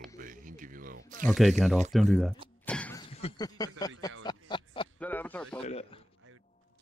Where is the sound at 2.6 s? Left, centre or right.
Centre.